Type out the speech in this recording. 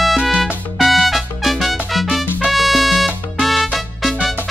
(no speech)